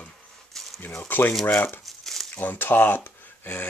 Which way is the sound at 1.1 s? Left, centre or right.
Left.